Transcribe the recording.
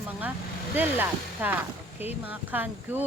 Mga delata, okay, mga canned goods.